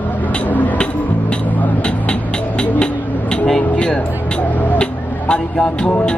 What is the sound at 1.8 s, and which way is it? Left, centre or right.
Music, centre.